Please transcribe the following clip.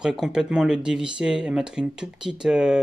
Pourrais complètement le dévisser et mettre une toute petite